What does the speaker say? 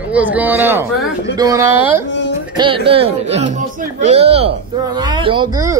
What's going on? You doing all right? Cat Daddy. Yeah. Doing all right? Doing good.